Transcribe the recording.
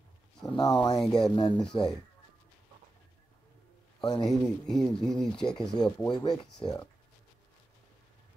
So now I ain't got nothing to say. And he need to check himself before he wreck himself.